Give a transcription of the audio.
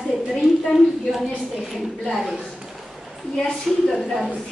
De 30 millones de ejemplares y ha sido traducido.